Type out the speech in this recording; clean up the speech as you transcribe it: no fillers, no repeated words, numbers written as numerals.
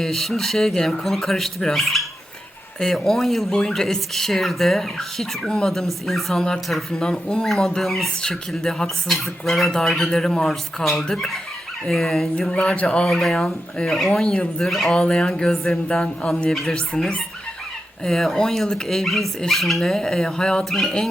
Şimdi şeye gelelim, konu karıştı biraz. 10 yıl boyunca Eskişehir'de hiç ummadığımız insanlar tarafından ummadığımız şekilde haksızlıklara, darbelere maruz kaldık. Yıllarca ağlayan, 10 yıldır ağlayan gözlerimden anlayabilirsiniz. 10 yıllık evliyiz eşimle. Hayatımın en